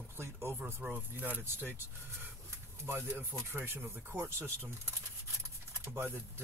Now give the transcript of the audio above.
Complete overthrow of the United States by the infiltration of the court system, by the